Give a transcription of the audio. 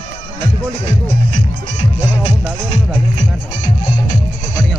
मैं भी गोली कर तू। देखो अपन डाल दो और डाल दो।